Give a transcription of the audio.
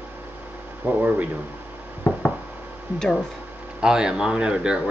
What were we doing? Derf. Oh yeah, Mom never dirt.